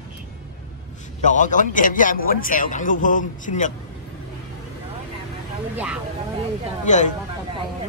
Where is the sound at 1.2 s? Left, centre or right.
Left.